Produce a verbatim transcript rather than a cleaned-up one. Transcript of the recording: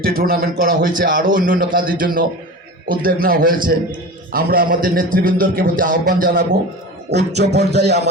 Tournament করা হয়েছে, আরও অন্য অন্য কাজের জন্য উদ্যোগ নেওয়া হয়েছে। আমরা আমাদের নেতৃবৃন্দকে প্রতি আহ্বান জানাবো, উচ্চ পর্যায়ে।